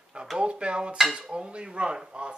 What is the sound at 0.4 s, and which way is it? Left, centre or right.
Speech, right.